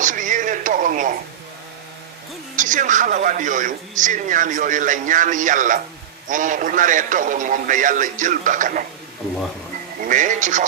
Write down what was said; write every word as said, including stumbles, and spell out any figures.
Fasul yéene toog ak moom. Ci seen xalawaat yooyu, seen ñaan yooyu la ñaan Yàlla moom bu naree toog ak moom na Yàlla jël bakkanam. Allah. Mais ci.